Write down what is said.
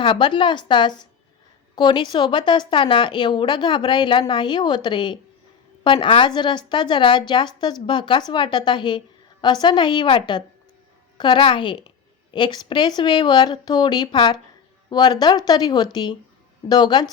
घाबरला असतास. कोणी सोबत असताना एवढं घाबरायला नाही होत रे. पण आज रस्ता जरा जास्तच भकास वाटत आहे असं नाही वाटत? खरं आहे. एक्सप्रेसवेवर थोडी फार वर्दळ तरी होती. दोघांचं.